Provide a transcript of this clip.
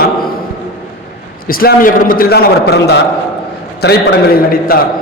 இஸ்லாமிய குடும்பத்தில் தான் அவர் பிறந்தார். திரைப்படங்களில் நடித்தார்.